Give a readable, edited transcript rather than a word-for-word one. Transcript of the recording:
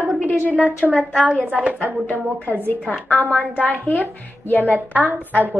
ቪዲዮ ይዤላችሁ መጣሁ። የዛሬ ጸጉር ደግሞ ከዚህ ከአማንዳ ሄር የመጣ ጸጉር።